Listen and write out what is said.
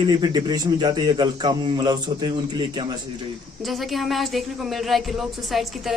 लिए फिर डिप्रेशन में जाते हैं या गलत कामों में मुलव्वस होते हैं, उनके लिए क्या मैसेज रहेगी? जैसा कि हमें आज देखने को मिल रहा है कि लोग सुसाइड्स की तरफ।